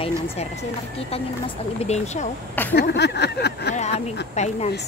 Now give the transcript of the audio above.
Financer kasi nakikita nyo naman ang ebidensya, oh. Oh. Ayan ang aming finance.